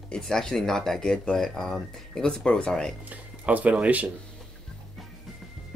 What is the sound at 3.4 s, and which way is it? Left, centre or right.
Speech, right.